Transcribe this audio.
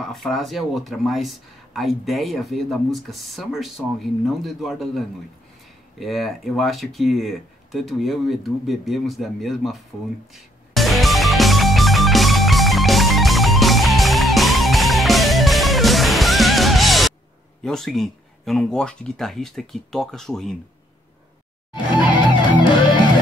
A frase é outra, mas a ideia veio da música Summer Song e não do Eduardo Ardanuy. Eu acho que tanto eu e o Edu bebemos da mesma fonte. E é o seguinte, eu não gosto de guitarrista que toca sorrindo.